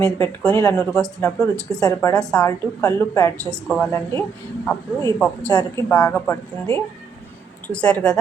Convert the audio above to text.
మీద పెట్టుకొని ఇలా నురుగొస్తున్నప్పుడు రుచికి సరిపడా సాల్ట్, కల్లుప్పు యాడ్ చేసుకోవాలండి. అప్పుడు ఈ పప్పుచారుకి బాగా పడుతుంది. చూసారు కదా.